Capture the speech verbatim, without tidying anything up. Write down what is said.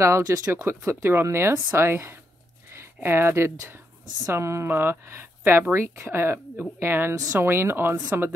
I'll just do a quick flip through on this. I added some uh, fabric uh, and sewing on some of the